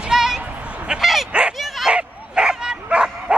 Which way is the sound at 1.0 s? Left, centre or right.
Centre.